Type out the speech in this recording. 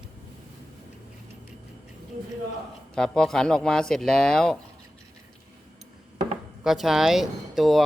ครับพอขันออกมาเสร็จแล้ว ก็ใช้ตัว